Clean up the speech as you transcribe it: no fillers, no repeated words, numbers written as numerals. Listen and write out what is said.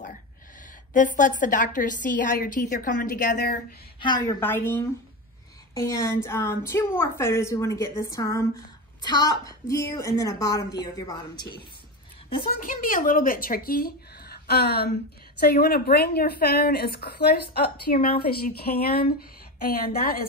This lets the doctors see how your teeth are coming together, how you're biting. And two more photos we want to get this time. Top view and then a bottom view of your bottom teeth. This one can be a little bit tricky. So you want to bring your phone as close up to your mouth as you can, and that is